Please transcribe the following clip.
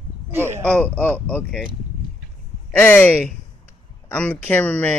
Yeah. Oh, okay. Hey, I'm the cameraman.